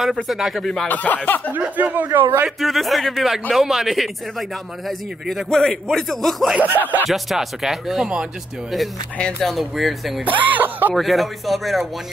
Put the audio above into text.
100% not going to be monetized. YouTube will go right through this thing and be like, no money. Instead of not monetizing your video, they're like, wait, wait, what does it look like? Just us, okay? Really? Come on, just do it. This is hands down the weirdest thing we've ever done. We're going to This is how we celebrate our 1 year.